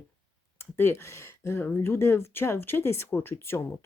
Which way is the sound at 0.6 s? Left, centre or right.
Left.